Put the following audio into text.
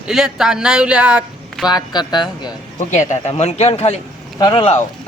એટલે તારના એટલે આ વાત કરતા શું કહેવાય? શું કહેતા હતા? મને કયો ને ખાલી. સરો લાવો.